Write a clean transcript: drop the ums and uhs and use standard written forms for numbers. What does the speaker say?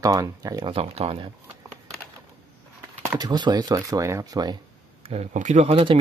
ตอนอย่างละ2ตอนนะครับ ก็ถือว่าสวยสวยสวยนะครับ สวย ผมคิดว่าเขาน่าจะ